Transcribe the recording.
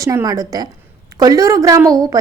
ಮಾಡುತ್ತೆ. ಕೊಲ್ಲೂರು ಗ್ರಾಮವು.